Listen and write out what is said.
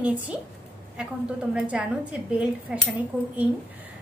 কিনেছি। এখন তো তোমরা জানো যে বেল্ট ফ্যাশনে খুব ইন।